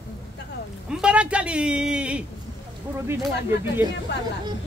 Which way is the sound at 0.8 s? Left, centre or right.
Centre.